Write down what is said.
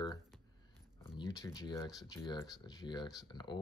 A Mewtwo GX, a GX, a GX, an